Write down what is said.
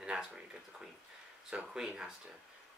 And that's where you get the queen. So queen has to